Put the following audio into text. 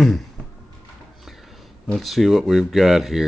Let's see what we've got here.